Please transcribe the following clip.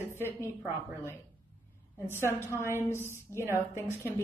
It fit me properly? And sometimes, you know, things can be